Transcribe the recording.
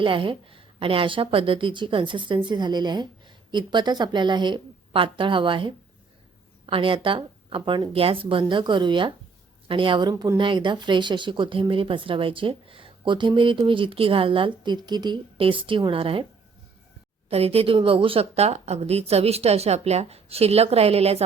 आहे आणि अशा पद्धतीची कन्सिस्टन्सी झालेली आहे. इतपतच आपल्याला हे पातळ हवं आहे. आणि आता आपण गॅस बंद करूया आणि यावरून पुन्हा एकदा फ्रेश अशी कोथिंबीर पसरवायची. कोथिंबीर तुम्ही जितकी घालाल तितकी ती टेस्टी होणार आहे. तर इथे तुम्ही बघू शकता, अगदी चविष्ट अशा आपल्या शिल्लक राहिलेल्या.